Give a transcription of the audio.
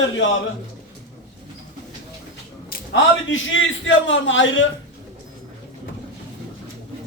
Diyor abi. Abi dişi isteyen var mı ayrı?